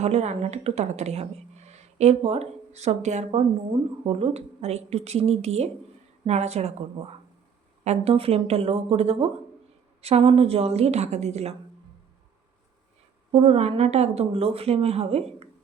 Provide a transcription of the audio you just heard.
তাহলে রান্নাটা একটু তাড়াতাড়ি হবে। এরপর সব দেওয়ার পর নুন, হলুদ আর একটু চিনি দিয়ে নাড়াচাড়া করব। একদম ফ্লেমটা লো করে দেবো। সামান্য জল দিয়ে ঢাকা দিয়ে দিলাম। পুরো রান্নাটা একদম লো ফ্লেমে হবে।